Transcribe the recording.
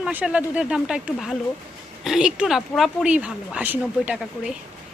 মাশাআল্লাহ দুধের দামটা একটু ভালো, একটু না পুরোপুরি ভালো, 80-90 টাকা করে।